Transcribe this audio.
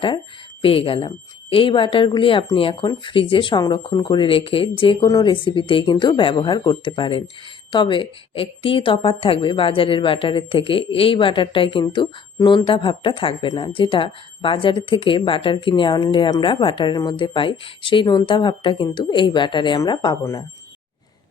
পেয়ে গেলাম। এই বাটারগুলি আপনি এখন ফ্রিজে সংরক্ষণ করে রেখে যে কোনো রেসিপিতেই কিন্তু ব্যবহার করতে পারেন। তবে একটি তফাৎ থাকবে বাজারের বাটারের থেকে, এই বাটারটায় কিন্তু নোনতা ভাবটা থাকবে না। যেটা বাজার থেকে বাটার কিনে আনলে আমরা বাটারের মধ্যে পাই, সেই নোনতা ভাবটা কিন্তু এই বাটারে আমরা পাবো না।